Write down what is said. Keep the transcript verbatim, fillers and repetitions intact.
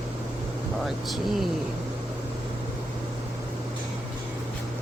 옳지.